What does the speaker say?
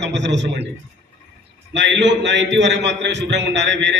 Compulsory అవసరం అండి. నా ఇల్లు, నా ఇంటి వరకు మాత్రమే శుభ్రంగా ఉండాలి. వేరే.